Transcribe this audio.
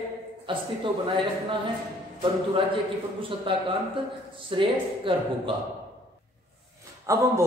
अस्तित्व बनाए रखना है, परंतु राज्य की प्रभुसत्ता का अंत श्रेय कर होगा। अब हम।